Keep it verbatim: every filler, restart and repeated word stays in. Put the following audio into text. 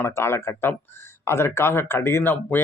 காலகட்டம். அதற்காக கடின முயற்சி.